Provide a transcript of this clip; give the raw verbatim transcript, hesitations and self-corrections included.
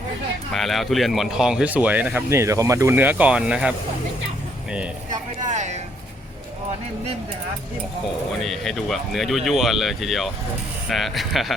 มาแล้วทุเรียนหมอนทองสวยๆนะครับ นี่เดี๋ยวผมมาดูเนื้อก่อนนะครับ นี่ จำไม่ได้ อ๋อนิ่มๆเลยครับ โอ้โห นี่ให้ดูแบบเนื้อยั่วๆกันเลยทีเดียวนะ